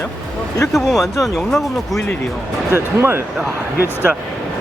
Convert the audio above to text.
이렇게 보면 완전 영락없는 911이에요. 진짜 정말, 아, 이게 진짜.